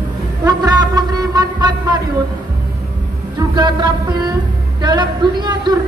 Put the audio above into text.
Putra-putri Manfaat Madiun juga terampil dalam dunia.